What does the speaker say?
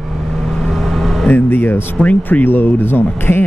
And the spring preload is on a cam.